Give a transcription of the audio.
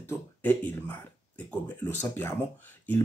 È il mare. E come lo sappiamo, il